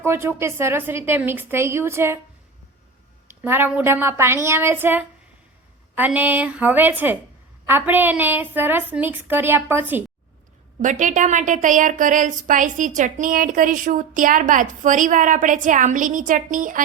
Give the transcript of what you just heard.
શકો છો કે સરસ રીતે મિક્સ થઈ ગયું છે. મારા મોઢામાં પાણી આવે છે. અને હવે છે આપણે એને સરસ મિક્સ કર્યા પછી બટેટા માટે તૈયાર કરેલ સ્પાઇસી ચટણી એડ કરીશું. ત્યારબાદ ફરીવાર આપણે છે આંબલીની ચટણી.